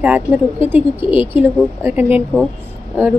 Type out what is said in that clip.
रात में रुके थे क्योंकि एक ही लोगों अटेंडेंट को।